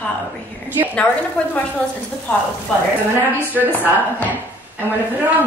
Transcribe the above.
Pot over here. Now we're gonna pour the marshmallows into the pot with the butter. I'm gonna have you stir this up. Okay. I'm gonna put it on.